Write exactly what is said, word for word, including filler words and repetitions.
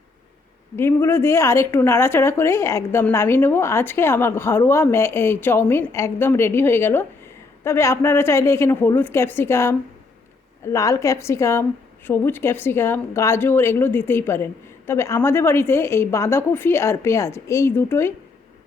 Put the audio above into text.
ডিমগুলো দিয়ে আর একটু নাড়াচাড়া করে একদম নামিয়ে নেবো। আজকে আমার ঘরোয়া এই চাউমিন একদম রেডি হয়ে গেল। তবে আপনারা চাইলে এখানে হলুদ ক্যাপসিকাম, লাল ক্যাপসিকাম, সবুজ ক্যাপসিকাম, গাজর এগুলো দিতেই পারেন। তবে আমাদের বাড়িতে এই বাঁধাকপি আর পেঁয়াজ এই দুটোই।